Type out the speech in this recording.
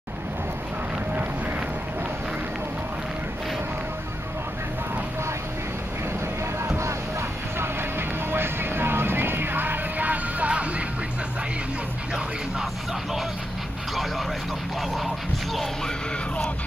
Lippiksessä Injus ja rinnassa Not. Kajareista pauhaa, slow living rock.